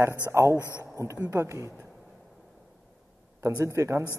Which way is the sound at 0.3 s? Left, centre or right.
Right.